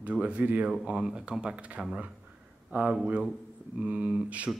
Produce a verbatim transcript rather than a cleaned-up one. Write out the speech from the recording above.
do a video on a compact camera, I will mm, shoot.